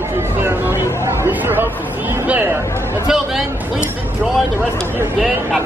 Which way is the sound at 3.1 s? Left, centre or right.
Centre.